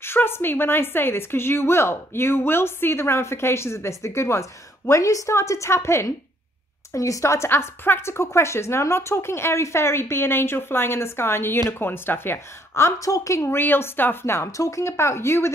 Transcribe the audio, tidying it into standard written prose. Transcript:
Trust me when I say this, because you will see the ramifications of this, the good ones. When you start to tap in and you start to ask practical questions. Now, I'm not talking airy fairy, be an angel flying in the sky and your unicorn stuff here. I'm talking real stuff now. I'm talking about you with